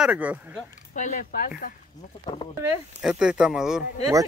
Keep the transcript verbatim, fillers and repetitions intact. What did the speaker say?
Largo. Pues le falta. Este está maduro.